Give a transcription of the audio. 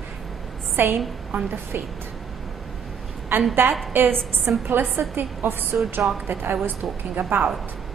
Same on the feet. And that is simplicity of Sujok that I was talking about.